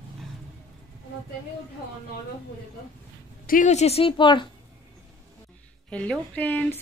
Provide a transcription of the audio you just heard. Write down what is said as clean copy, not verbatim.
ମତେ ନି ଉଠାଅ, 9-10 ବଜେ ତ। ଠିକ୍ ଅଛେ, ଶୋଇ ପଡ଼। Hello friends.